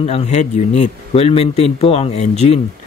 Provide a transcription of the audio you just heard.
Ang head unit. Well maintained po ang engine.